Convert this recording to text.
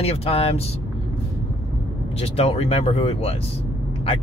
Of times. Just don't remember who it was. I